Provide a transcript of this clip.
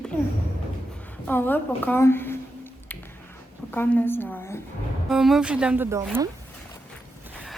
Але поки не знаю. Ми вже йдемо додому.